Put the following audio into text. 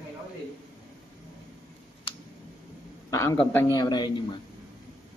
Bạn cầm tai nghe vào đây nhưng mà.